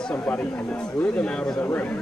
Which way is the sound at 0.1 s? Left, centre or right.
Left.